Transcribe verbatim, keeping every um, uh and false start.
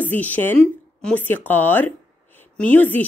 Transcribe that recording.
Musician موسيقار. Musician.